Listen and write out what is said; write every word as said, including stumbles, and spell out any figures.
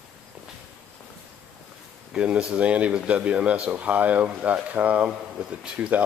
Again, this is Andy with W M S Ohio dot com with the two thousand.